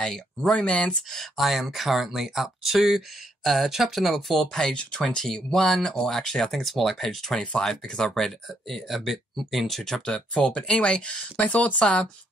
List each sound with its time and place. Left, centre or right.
0.0 s speech: centre
0.5 s speech: left
1.1 s speech: centre
4.7 s speech: centre
6.0 s speech: centre
10.1 s speech: centre; by 11.7 s left